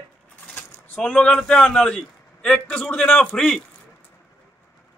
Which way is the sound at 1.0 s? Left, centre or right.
Centre.